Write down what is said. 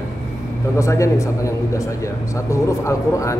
Contoh saja nih, misalkan yang mudah saja. Satu huruf Al-Quran.